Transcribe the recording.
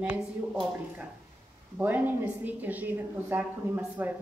Dimenziju oblika. Bojanine slike žive po zakonima svoje.